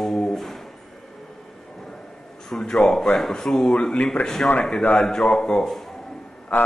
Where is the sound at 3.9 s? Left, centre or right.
Left.